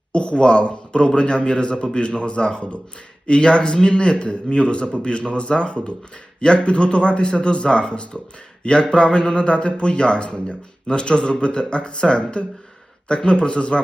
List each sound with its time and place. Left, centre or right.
0.1 s a man's voice: left